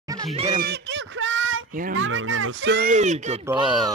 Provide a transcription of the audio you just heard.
Get him. Make you cry. Get him. Never gonna say goodbye.